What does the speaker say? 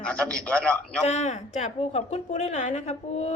ส่ำนี้ตั๊วเนาะโยม จ้า จ้าปู่ ขอบคุณปู่หลายๆ นะคะปู่